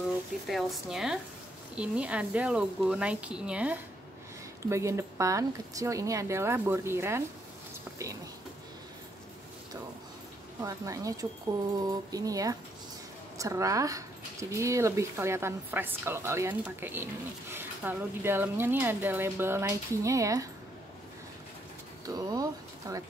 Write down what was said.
Detailsnya, ini ada logo Nike-nya. Bagian depan kecil ini adalah bordiran seperti ini. Tuh, warnanya cukup ini ya, cerah, jadi lebih kelihatan fresh kalau kalian pakai ini. Lalu di dalamnya nih ada label Nike-nya ya. Tuh, kita lihat.